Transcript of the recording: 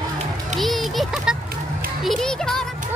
이겨라. 이겨라.